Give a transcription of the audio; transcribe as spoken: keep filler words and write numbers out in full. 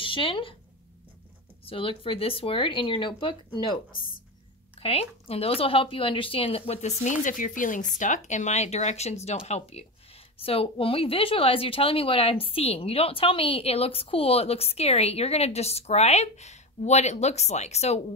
So look for this word in your notebook, notes. Okay, and those will help you understand what this means if you're feeling stuck and my directions don't help you. So when we visualize, you're telling me what I'm seeing. You don't tell me it looks cool, it looks scary. You're gonna describe what it looks like. So